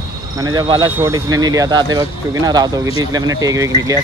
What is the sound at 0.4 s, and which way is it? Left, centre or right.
Speech, centre.